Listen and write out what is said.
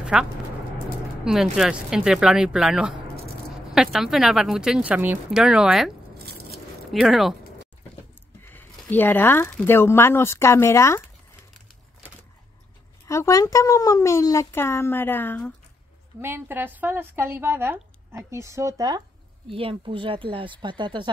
Sap? Mentre entre plano i plano. Estan fent el vermut sense mi. Jo no, eh? Jo no. I ara, de humanos cámara. Aguanta'm un moment la càmera. Mentre es fa l'escalivada, aquí sota hi hem posat les patates.